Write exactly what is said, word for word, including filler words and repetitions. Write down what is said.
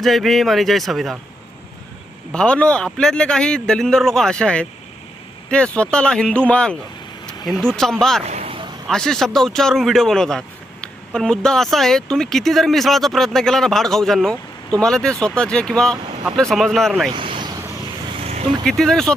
जय भीम आणि जय संविधान. भावांनो, आपल्यातले काही दलिंदर लोक असे आहेत, ते स्वतःला हिंदू मांग, हिंदू चांभार असे शब्द उच्चारून व्हिडिओ बनवतात. पण मुद्दा असा आहे, तुम्ही किती जरी मिसळाचा प्रयत्न केला ना भाड खाऊच्यांनो, तुम्हाला ते स्वतःचे किंवा आपले समजणार नाही. तुम्ही किती जरी स्वतः.